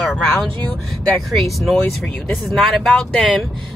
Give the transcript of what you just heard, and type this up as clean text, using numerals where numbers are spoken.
Around you that creates noise for you. This is not about them.